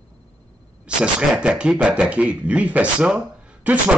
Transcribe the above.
Ça serait attaqué, pas attaqué. Lui, il fait ça. Toi, tu vas